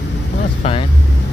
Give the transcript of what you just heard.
Well, that's fine.